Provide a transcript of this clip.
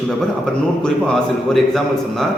Paper, அப்புறம் நூல் குறிப்பு ஆசிரியர். ஒரு எக்ஸாம்பிள் சொன்னால்.